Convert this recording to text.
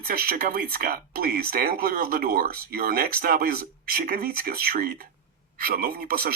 Щекавицька. Please stand clear of the doors. Your next stop is Shchekavitska Street. Шановні пасажири.